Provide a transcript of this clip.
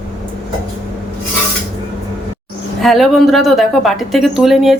Hello বন্ধুরা, তো দেখো বাটির থেকে তুলে নিয়ে।